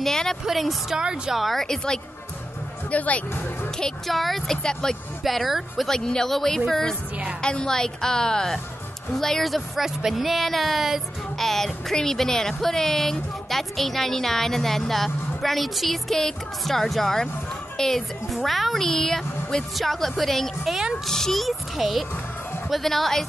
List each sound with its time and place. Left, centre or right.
0.0 s a sound: centre
0.5 s speech: centre
0.9 s speech: centre
1.3 s speech: centre
2.9 s speech: left
4.1 s speech: centre
4.8 s a woman's voice: centre
5.2 s speech: centre
5.9 s a woman's voice: centre